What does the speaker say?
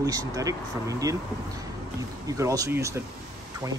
Synthetic from Indian. You could also use the 20.